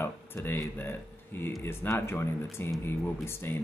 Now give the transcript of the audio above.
Today that he is not joining the team. He will be staying.